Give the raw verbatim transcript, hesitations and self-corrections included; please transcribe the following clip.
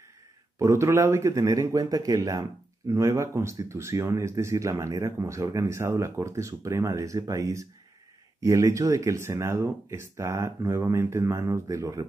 Por otro lado, hay que tener en cuenta que la nueva constitución, es decir, la manera como se ha organizado la Corte Suprema de ese país y el hecho de que el Senado está nuevamente en manos de los